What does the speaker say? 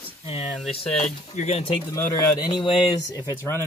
And they said, you're going to take the motor out anyways. If it's running